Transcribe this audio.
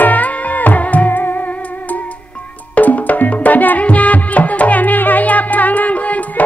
Badannya kitu kene aya panganggeus.